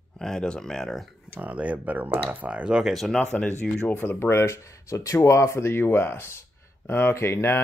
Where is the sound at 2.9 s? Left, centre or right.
Centre.